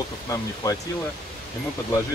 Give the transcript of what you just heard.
Нам не хватило, и мы подложили.